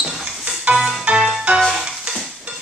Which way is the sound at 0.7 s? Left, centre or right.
Right.